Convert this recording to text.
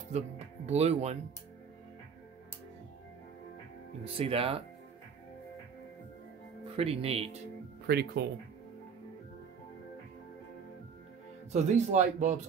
The blue one. You can see that. Pretty neat. Pretty cool. So these light bulbs